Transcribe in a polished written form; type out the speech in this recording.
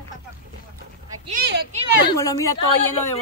Aquí, aquí, ve. Como lo mira todo lleno de